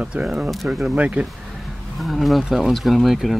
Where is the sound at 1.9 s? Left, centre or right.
Centre.